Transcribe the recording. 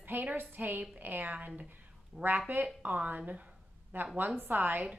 Painter's tape and wrap it on that one side.